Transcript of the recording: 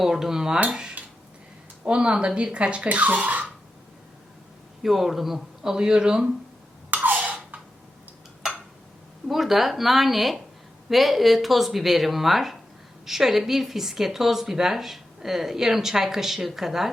Yoğurdum var. Ondan da birkaç kaşık yoğurdumu alıyorum. Burada nane ve toz biberim var. Şöyle bir fiske toz biber, yarım çay kaşığı kadar.